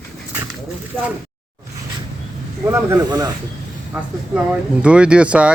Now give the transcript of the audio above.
2 2 4।